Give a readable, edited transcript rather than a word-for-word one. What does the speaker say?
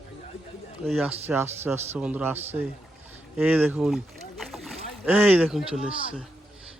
এই আসছে আসছে আসছে বন্ধুরা, আসছে। এই দেখুন, এই দেখুন চলে এসছে।